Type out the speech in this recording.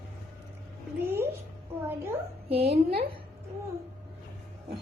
ಏನ?